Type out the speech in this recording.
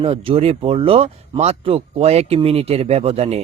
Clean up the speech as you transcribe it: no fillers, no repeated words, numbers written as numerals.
ঝরে পড়ল মাত্র কয়েক মিনিটের ব্যবধানে।